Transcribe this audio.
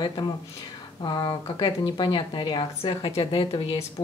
Поэтому какая-то непонятная реакция, хотя до этого я использовала.